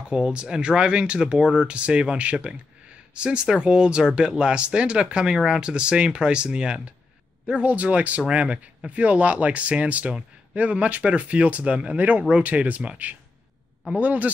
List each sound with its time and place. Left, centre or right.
0.1 s speech: centre